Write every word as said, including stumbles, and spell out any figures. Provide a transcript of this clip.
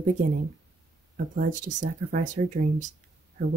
Beginning, a pledge to sacrifice her dreams, her.